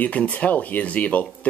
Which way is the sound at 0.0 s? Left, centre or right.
Left.